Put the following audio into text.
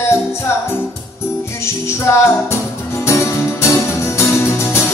Time, you should try.